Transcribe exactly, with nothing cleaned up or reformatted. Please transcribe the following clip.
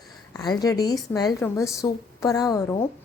Already smell ரொம்ப சூப்பராக வரும்.